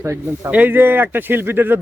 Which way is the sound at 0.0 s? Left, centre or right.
Right.